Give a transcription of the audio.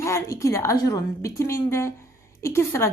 Her ikili ajurun bitiminde iki sıra.